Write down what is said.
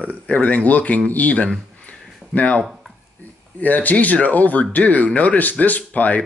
everything looking even. Now, it's easy to overdo. Notice this pipe.